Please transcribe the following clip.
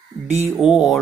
DO.